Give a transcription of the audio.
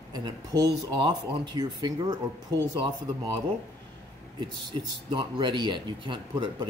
and it pulls off onto your finger or pulls off of the model, it's not ready yet. You can't put it. But